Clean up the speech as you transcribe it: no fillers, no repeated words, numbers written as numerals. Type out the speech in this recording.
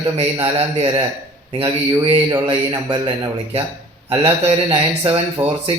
May 4-ാം തീയതി വരെ നിങ്ങൾക്ക് UAE-യിലുള്ള ഈ നമ്പറിൽ എന്നെ വിളിക്കാം. അല്ലാത്തവർ 9746.